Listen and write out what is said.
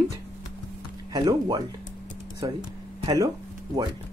Hello world, sorry, hello world.